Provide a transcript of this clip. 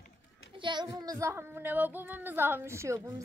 اگر اونو مزاحمونه و بو، من مزاحم شیو بوم.